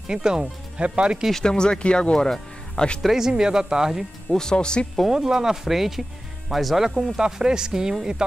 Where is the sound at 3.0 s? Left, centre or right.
Centre.